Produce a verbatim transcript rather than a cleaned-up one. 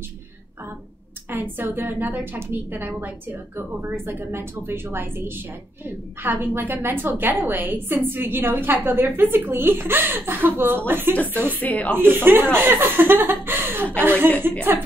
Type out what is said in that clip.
Um, and so the another technique that I would like to go over is like a mental visualization, Mm. having like a mental getaway, since we, you know, we can't go there physically. Well, So let's dissociate off to somewhere else. I like it. Yeah.